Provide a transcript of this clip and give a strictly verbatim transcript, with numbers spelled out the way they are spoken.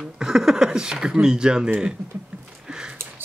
仕組みじゃねえ。